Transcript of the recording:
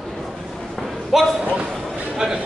Box!